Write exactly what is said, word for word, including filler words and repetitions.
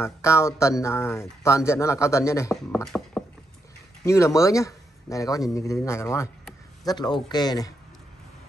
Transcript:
Cao tần, à, toàn diện nó là cao tần nhé, này mặt như là mới nhá. Đây là các bác nhìn như thế này của nó này, rất là ok này.